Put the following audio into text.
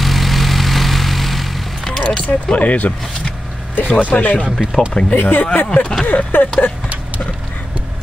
That was so cool. My ears are like they should be popping. You know.